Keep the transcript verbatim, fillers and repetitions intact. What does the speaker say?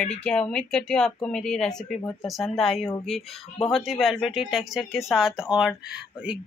Ready किया है। उम्मीद करती हूँ आपको मेरी रेसिपी बहुत पसंद आई होगी। बहुत ही वेलवेटी टेक्सचर के साथ और एक।